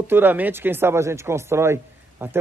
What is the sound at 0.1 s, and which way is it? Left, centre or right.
Speech, centre.